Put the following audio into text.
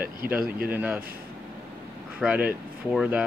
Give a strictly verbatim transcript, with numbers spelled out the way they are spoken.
He doesn't get enough credit for that.